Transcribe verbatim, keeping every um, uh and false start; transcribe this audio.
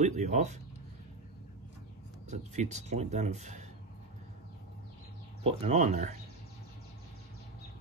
Completely off. That defeats the point then of putting it on there.